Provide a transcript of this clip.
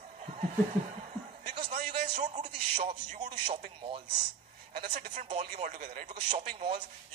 Because now you guys don't go to these shops, you go to shopping malls. And that's a different ballgame altogether, right? Because shopping malls,